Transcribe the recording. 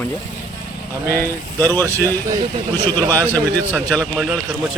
म्हणजे आम्ही दरवर्षी कृषी उत्पन्न बाजार समितीत संचालक मंडळ, कर्मचारी.